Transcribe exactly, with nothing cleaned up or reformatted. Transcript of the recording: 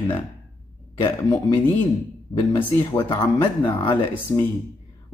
كمؤمنين بالمسيح وتعمدنا على اسمه.